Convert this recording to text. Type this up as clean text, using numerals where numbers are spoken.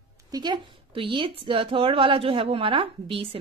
ठीक है, तो ये थर्ड वाला जो है वो हमारा बी से।